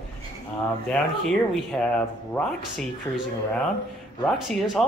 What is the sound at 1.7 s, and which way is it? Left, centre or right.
Speech, centre.